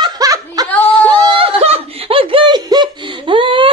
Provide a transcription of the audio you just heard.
Agay!